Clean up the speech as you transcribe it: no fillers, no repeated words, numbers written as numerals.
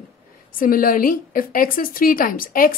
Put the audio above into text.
Similarly, if x is 3 times, x